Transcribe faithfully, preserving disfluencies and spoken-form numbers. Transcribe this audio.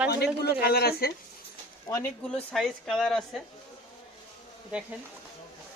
অনেকগুলো কালার আছে, অনেকগুলো সাইজ কালার আছে, দেখেন।